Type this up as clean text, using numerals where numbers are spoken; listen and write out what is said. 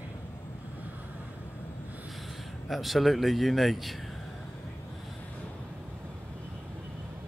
Absolutely unique.